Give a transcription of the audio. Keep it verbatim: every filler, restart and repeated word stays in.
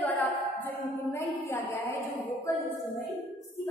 द्वारा जो इन्वेंट किया गया है जो वोकल इंस्ट्रूमेंट, उसकी।